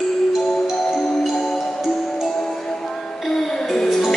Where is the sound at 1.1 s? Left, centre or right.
Centre.